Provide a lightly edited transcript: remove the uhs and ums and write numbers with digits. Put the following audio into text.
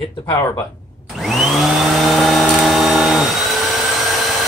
Hit the power button.